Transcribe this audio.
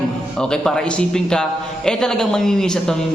Okay, para isipin ka, eh talagang mamimiss at mamimiss.